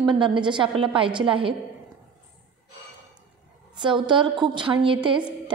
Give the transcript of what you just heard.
बनणार नाही जसे आपल्याला पाहिजे आहेत. चव तर खूप छान येतेच.